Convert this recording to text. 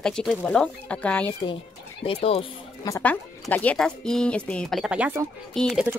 Acá hay chicles Bubbaloo, acá hay de estos mazapán, galletas y paleta payaso y de estos.